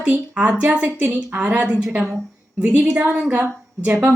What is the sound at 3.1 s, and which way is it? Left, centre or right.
Speech, centre.